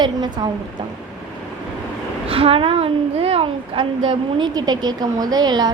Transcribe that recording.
பேருக்குமே சாபம் கொடுத்தாங்க. ஆனால் வந்து அவங்க அந்த முனிக்கிட்ட கேட்கும் போது எல்லாரும்.